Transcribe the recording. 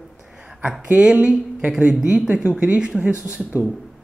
Aquele que acredita que o Cristo ressuscitou.